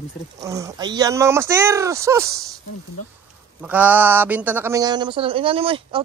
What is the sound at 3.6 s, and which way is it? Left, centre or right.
Speech, centre.